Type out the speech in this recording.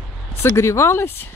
Согревалась.